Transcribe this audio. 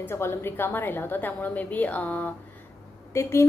Column रिकामा राहिला होता, त्यामुळं मे बी ते तीन.